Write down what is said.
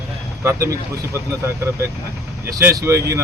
ಪ್ರಾಥಮಿಕ ಕೃಷಿ ಪತ್ತಿನ ಸಹಕಾರ ಬ್ಯಾಂಕ್ನ ಯಶಸ್ವಿಯಾಗಿ.